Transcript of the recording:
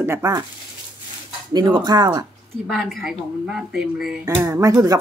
เนี่ยป้า เมนูกับข้าวอ่ะ ที่บ้านขายของบนบ้านเต็มเลย ไม่พูดถึงกับ